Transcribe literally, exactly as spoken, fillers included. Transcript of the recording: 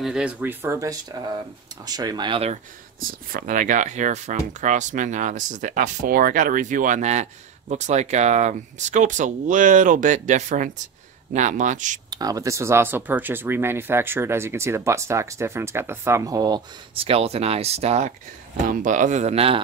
And it is refurbished. Um, I'll show you my other that I got here from Crosman. Uh, this is the F four. I got a review on that. Looks like um, scope's a little bit different, not much. Uh, but this was also purchased, remanufactured. As you can see, the buttstock's different. It's got the thumb hole, skeletonized stock. Um, but other than that,